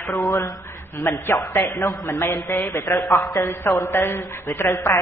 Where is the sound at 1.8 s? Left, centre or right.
Left.